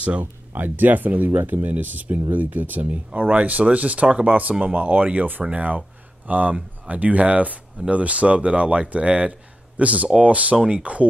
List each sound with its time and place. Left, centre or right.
0.0 s speech: right
0.5 s speech: right
2.8 s speech: right